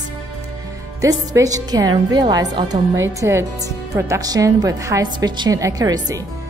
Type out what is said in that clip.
This switch can realize automated production with high switching accuracy.